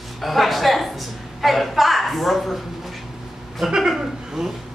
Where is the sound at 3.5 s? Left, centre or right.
Centre.